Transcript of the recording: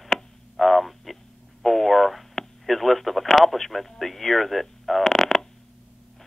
For his list of accomplishments, the year that